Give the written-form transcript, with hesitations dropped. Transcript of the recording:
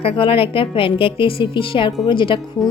কলার একটা pancake recipe share করবো, যেটা খুব